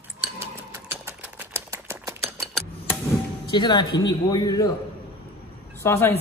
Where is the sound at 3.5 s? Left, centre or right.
Centre.